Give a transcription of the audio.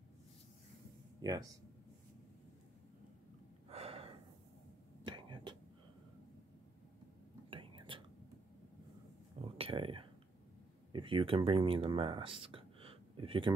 Yes. Dang it. Dang it. Okay. If you can bring me the mask. If you can.